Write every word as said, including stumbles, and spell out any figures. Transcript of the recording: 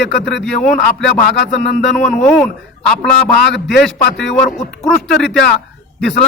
एकत्रित येऊन आपल्या भागाचं नंदनवन होऊन आपला भाग देश पातळीवर उत्कृष्टरित्या दिसला.